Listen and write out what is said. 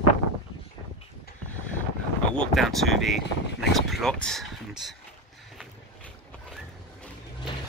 I'll walk down to the next plot and.